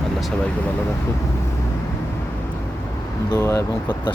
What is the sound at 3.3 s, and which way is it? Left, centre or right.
Speech, left.